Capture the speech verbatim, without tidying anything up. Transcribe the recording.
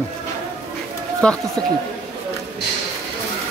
פתח את השקית.